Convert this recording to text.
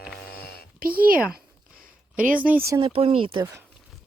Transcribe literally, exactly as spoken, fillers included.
П'є. Різниці не помітив.